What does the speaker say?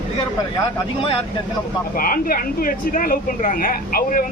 யார் அதிகமாக யார்கிட்ட இருக்கு நம்ம பார்க்கணும். அப்ப ஆண்கள் அன்பு வச்சு தான் லவ் பண்றாங்க. அவரு.